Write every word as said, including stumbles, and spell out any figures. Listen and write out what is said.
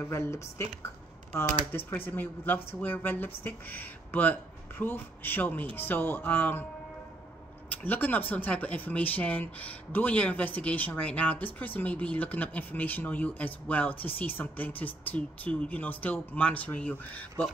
Red lipstick. Uh, this person may love to wear red lipstick, but proof, show me. So, um, looking up some type of information, doing your investigation right now. This person may be looking up information on you as well to see something, to, to, to you know, still monitoring you. But